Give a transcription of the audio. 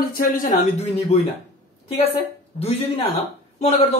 ইচ্ছা হলো যে না আমি 2 নিবই না, ঠিক আছে, 2 যদি না নাও, মনে করো।